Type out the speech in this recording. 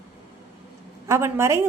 அவன் மறைந்து.